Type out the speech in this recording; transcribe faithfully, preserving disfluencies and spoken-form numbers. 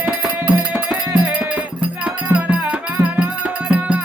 Rama Rama Rama Rama.